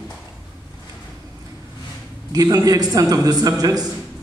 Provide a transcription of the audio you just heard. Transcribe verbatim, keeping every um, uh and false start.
Given the extent of the subjects,